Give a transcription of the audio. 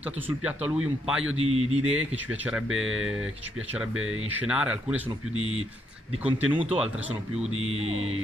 Buttato sul piatto a lui un paio di idee che ci piacerebbe inscenare. Alcune sono più di contenuto, altre sono più di